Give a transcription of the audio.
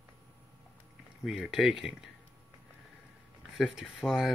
We are taking 55.